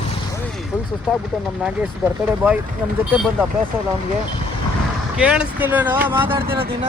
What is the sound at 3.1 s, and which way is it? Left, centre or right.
Speech, centre.